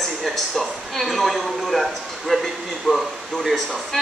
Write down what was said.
SEX stuff. You know you would do that where big people do their stuff.